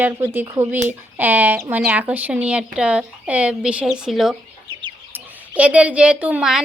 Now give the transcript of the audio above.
প্রতি খুবই মানে আকর্ষণীয় একটা বিষয় ছিল। এদের যেহেতু মান।